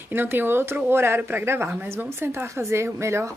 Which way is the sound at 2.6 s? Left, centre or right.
Right.